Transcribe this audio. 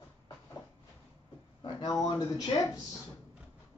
All right, now on to the champs.